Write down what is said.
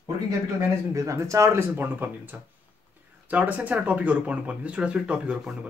Working capital म्यानेजमेन्टभित्र हामीले चारवटा lesson पढ्नुपर्ने हुन्छ, चारवटा सानो सानो टपिकहरू पढ्नुपर्ने हुन्छ, छुट्टा छुट्टै टपिकहरू पढ्नुपर्ने।